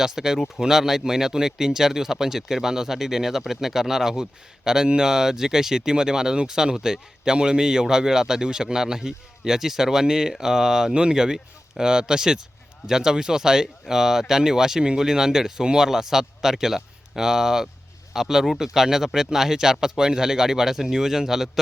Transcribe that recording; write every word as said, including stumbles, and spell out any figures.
जास्त काही रूट होणार नाहीत. महिन्यातून एक तीन चार दिवस आपण शेतकरी बांधवासाठी देण्याचा प्रयत्न करणार आहोत, कारण अ, जे काही शेतीमध्ये माझं नुकसान होतं आहे, त्यामुळे मी एवढा वेळ आता देऊ शकणार नाही, याची सर्वांनी अ, नोंद घ्यावी. अ, तसेच ज्यांचा विश्वास आहे अ, त्यांनी वाशिम, हिंगोली, नांदेड सोमवारला सात तारखेला अ, आपला रूट काढण्याचा प्रयत्न आहे. चार पाच पॉईंट झाले, गाडी भाड्याचं नियोजन झालं तर.